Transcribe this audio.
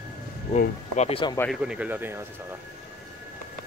वो वापस हम बाहर को निकल जाते हैं यहाँ से सारा।